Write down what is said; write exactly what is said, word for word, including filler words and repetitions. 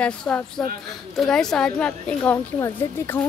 कैसे आप सब। तो गाइस आज मैं अपने गांव की मस्जिद दिखाऊं।